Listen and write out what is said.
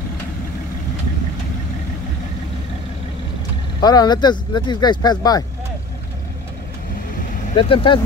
Hold on, let these guys pass by. Let them pass.